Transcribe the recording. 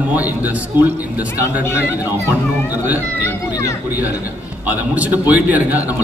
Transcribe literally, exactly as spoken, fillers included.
இந்த ஸ்கூல் இந்த ஸ்டாண்டர்டில் இது நான் பண்ணுங்கிறத நீங்கள் புரியா புரியா இருங்க. அதை முடிச்சுட்டு போயிட்டே இருங்க. நம்ம.